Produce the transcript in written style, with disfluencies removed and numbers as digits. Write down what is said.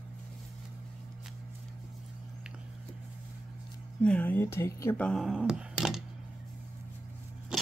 Now you take your ball.